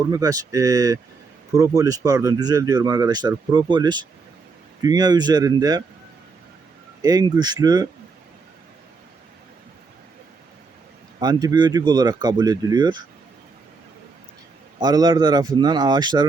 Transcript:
Formik asit, propolis pardon, düzeltiyorum arkadaşlar. Propolis dünya üzerinde en güçlü antibiyotik olarak kabul ediliyor. Arılar tarafından ağaçların